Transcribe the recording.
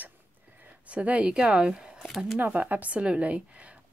So there you go, another absolutely